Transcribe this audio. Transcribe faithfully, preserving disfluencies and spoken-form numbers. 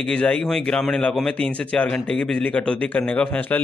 की जाएगी। वहीं ग्रामीण इलाकों में तीन से चार घंटे की बिजली कटौती करने का फैसला।